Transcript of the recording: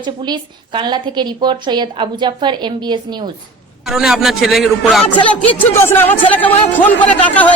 Police. Kalna থেকে report Syed Abu Jafar, MBS news. কারণে আপনার ছেলের উপর আমার ছেলে কিচ্ছু দোষ না, আমার ছেলেকে ফোন করে ডাকা।